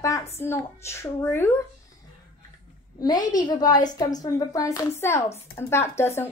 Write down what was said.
That's not true. Maybe the bias comes from the brands themselves, and that doesn't